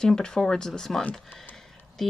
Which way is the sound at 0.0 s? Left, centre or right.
Centre.